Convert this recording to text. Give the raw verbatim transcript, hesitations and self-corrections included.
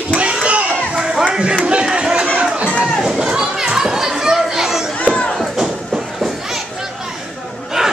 Playing golf.